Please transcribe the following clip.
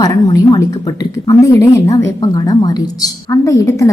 அரண்மனையும் அழிக்கப்பட்டிருக்கு. அந்த இடம் எல்லாம் வேப்பங்காடா மாறிடுச்சு. அந்த இடத்துல